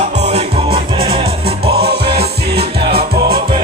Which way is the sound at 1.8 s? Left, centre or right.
Right.